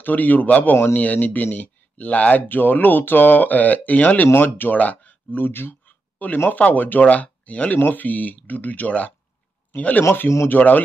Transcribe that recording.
Torí Yorùbá bọ̀, wọ́n ní ẹni bí ni làájọ. Lóòótọ́, èèyàn lè mọ́ jọra lójú, ó lè mọ́ fàwọ̀ jọra, èèyàn lè mọ́ fi dúdú jọra, èèyàn lè mọ́ fi mú jọra.